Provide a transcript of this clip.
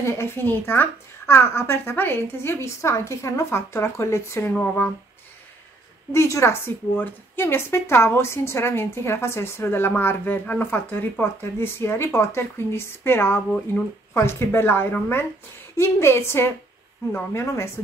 È finita. Ah, aperta parentesi, ho visto anche che hanno fatto la collezione nuova di Jurassic World. Io mi aspettavo sinceramente che la facessero della Marvel. Hanno fatto Harry Potter, DC Harry Potter, quindi speravo in un qualche bel Iron Man. Invece no, mi hanno messo.